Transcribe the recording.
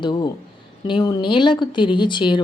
నీవు నేలకు తిరిగి చేరు.